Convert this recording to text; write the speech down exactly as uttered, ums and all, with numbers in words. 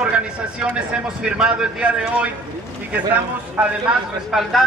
Organizaciones hemos firmado el día de hoy y que estamos además respaldando.